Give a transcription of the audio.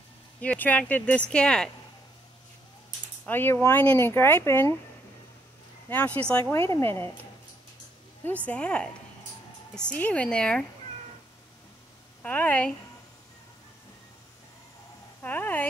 You attracted this cat. All your whining and griping. Now she's like, wait a minute. Who's that? I see you in there. Hi. Hi.